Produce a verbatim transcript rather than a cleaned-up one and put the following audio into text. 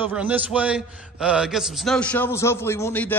Over on this way, uh, get some snow shovels. Hopefully we won't need that.